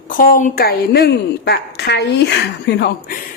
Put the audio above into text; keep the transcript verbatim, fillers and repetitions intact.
โครงไก่นึ่งตะไคร้ค่ะพี่น้อง